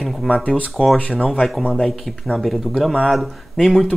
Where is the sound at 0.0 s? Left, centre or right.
Centre.